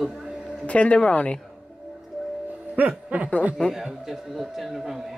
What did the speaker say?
Tenderoni. Yeah, I was just a little tenderoni.